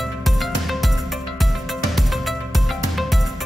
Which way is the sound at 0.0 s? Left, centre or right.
Centre.